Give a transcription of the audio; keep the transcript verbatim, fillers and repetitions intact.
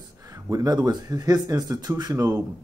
In other words, his institutional